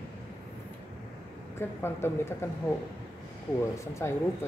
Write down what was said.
Khách quan tâm đến các căn hộ của Sunshine Group và.